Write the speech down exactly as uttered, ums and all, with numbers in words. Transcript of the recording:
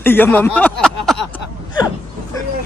እየመማ።